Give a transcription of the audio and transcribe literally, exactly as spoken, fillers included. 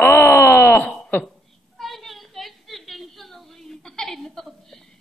Oh! I'm gonna start sticking to the leaf. I know.